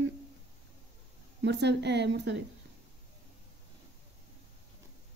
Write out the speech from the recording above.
مرتبط.